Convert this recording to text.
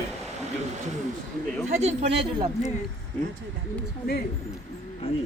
이렇게 붙여놓고 싶은데요. 사진 보내줄라. 네. 아니.